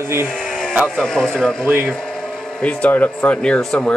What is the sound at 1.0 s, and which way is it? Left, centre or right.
Speech, centre.